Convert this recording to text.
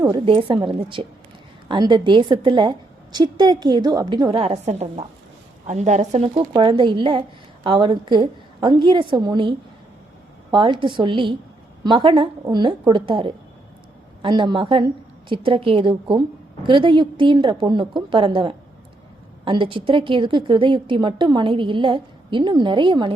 ஒரு தேசம் இருந்துச்சு. அந்த தேசத்தில் சித்திரகேது அப்படின்னு ஒரு அரசன் இருந்தான். அந்த அரசனுக்கும் குழந்தை இல்லை. அவனுக்கு அங்கீரச முனி வாழ்த்து சொல்லி மகனை ஒன்று கொடுத்தாரு. அந்த மகன் சித்திரகேதுக்கும் கிருதயுக்தின்ற பொண்ணுக்கும் பிறந்தவன். அந்த சித்திரகேதுக்கு கிருதயுக்தி மட்டும் மனைவி இல்லை, இன்னும் நிறைய மனைவி.